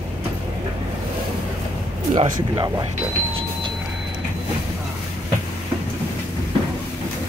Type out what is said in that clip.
Lasse Glava.